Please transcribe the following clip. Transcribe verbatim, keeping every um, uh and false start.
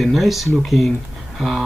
A nice looking uh,